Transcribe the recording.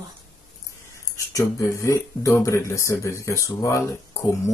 Щоб ви добре для себе з'ясували, кому.